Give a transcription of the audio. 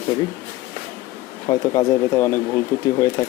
করি। হয়তো কাজের ভেতর অনেক ভুল ত্রুটি হয়ে থাকে।